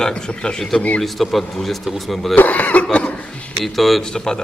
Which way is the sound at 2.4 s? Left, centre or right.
Left.